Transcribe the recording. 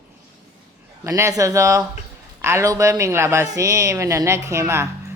မနက်စောစော အားလုံးပဲ မင်္ဂလာပါရှင်။ မနက်ခင်းမှာ။